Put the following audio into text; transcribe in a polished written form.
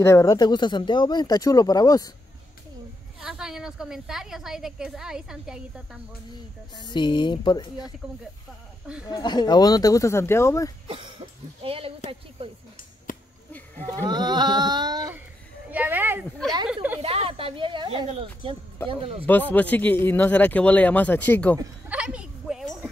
¿De verdad te gusta Santiago, ve? Está chulo para vos. Sí. Hasta en los comentarios hay de que, ay, Santiaguito tan bonito, tan Sí, por... Y yo así como que... ¿A vos no te gusta Santiago, ve? Ella le gusta chico, dice. Ah. Ya ves, mira su mirada también, ya ves. ¿Quién de los Vos, Chiqui, ¿y no será que vos le llamás a Chico? Ay, mi huevo.